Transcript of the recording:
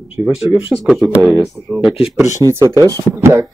Czyli właściwie wszystko tutaj jest. Jakieś prysznice też? Tak.